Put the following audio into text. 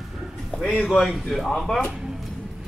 When you going to Amber?